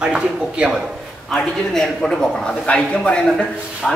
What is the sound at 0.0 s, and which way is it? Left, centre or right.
Speech, centre.